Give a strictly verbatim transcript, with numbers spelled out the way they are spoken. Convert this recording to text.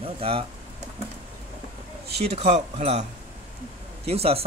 နော်ဒါရှေ့တစ်ခေါက်ဟလာဒီဥစ္စာ။